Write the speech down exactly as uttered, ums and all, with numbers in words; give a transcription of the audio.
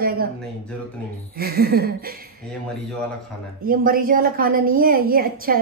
जाएगा। नहीं, जरूरत नहीं है, ये मरीजों वाला खाना है। ये मरीजों वाला खाना नहीं है, ये अच्छा है।